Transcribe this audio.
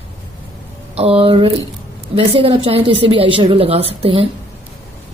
और वैसे अगर आप चाहें तो इसे भी आई शेडो लगा सकते हैं।